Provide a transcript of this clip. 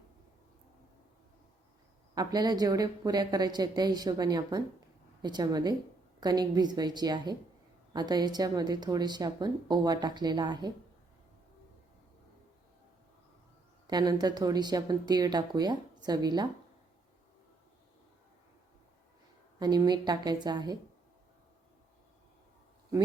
आपल्याला जेवढे पुऱ्या करायच्या आहेत त्या हिशोबाने आपण याच्यामध्ये कणिक भिजवायची आहे. आता याच्यामध्ये थोडेसे आपण ओवा टाकलेला आहे. त्यानंतर थोडीशी आपण तीळ टाकूया चवीला आणि मीठ टाकायचं आहे.